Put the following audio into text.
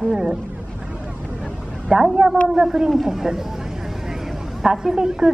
2、ダイヤモンド・プリンセス、パシフィック。